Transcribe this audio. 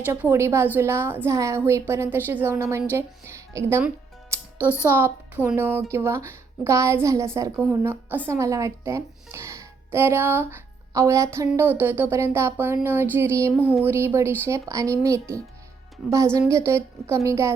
फोडी बाजूला होईपर्यंत शिजवणं म्हणजे एकदम तो सॉफ्ट होणं किंवा गाळ झाल्यासारखं होणं असं मला वाटतं आहे. तर आवळा थंड होतो आहे तोपर्यंत आपण जिरी, मोहरी, बडीशेप आणि मेथी भाजून घेतो आहे कमी गॅस.